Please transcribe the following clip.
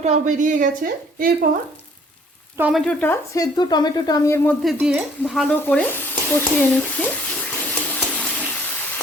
বেরিয়ে গেছে। এরপর টমেটোটা, সেদ্ধ টমেটোটা আমি এর মধ্যে দিয়ে ভালো করে কষিয়ে নিচ্ছি।